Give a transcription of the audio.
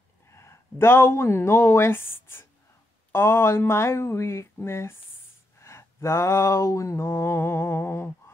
Thou knowest all my weakness. Thou knowest.